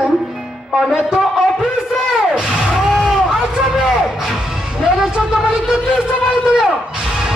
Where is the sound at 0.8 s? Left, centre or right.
Centre.